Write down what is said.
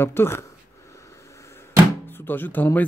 Yaptık. Su taşı tanımayı.